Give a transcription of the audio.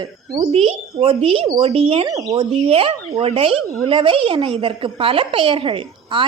உதி, ஒதி, Odean, ஒதிய, ஒடை, உலவை என இதற்கு பல பெயர்கள்.